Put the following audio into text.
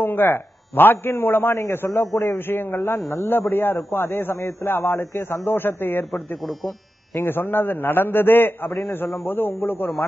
உங்க வாக்கின் மூலமா நீங்க சொல்லக்கூடிய விஷயங்கள்லாம் நல்லபடியா இருக்கும். அதே சமயத்துல அவளுக்கு சந்தோஷத்தை ஏற்படுத்தி கொடுக்கும். நீங்க சொன்னது நடந்தது அப்படின்னு சொல்லும் போது உங்களுக்கு ஒரு மன